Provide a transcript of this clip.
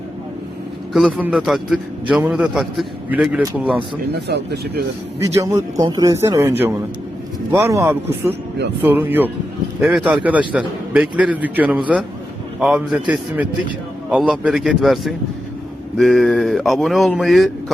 Kılıfını da taktık, camını da taktık. Güle güle kullansın. Eline sağlık, teşekkür ederim. Bir camı kontrol etsene, ön camını. Var mı abi kusur? Yok. Sorun yok. Evet arkadaşlar, bekleriz dükkanımıza. Abimize teslim ettik. Allah bereket versin. Abone olmayı,